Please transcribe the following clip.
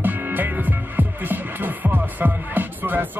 Haters took this shit too far, son. So that's